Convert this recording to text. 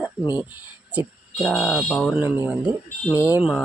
சித்ரா பௌர்ணமி வந்து மே.